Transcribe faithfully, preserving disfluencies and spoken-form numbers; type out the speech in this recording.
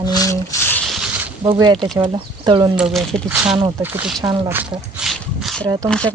आणि बघूया त्याच्यावाला तळून बघूया किती छान होतं, किती छान लागतं. तर तुमच्या.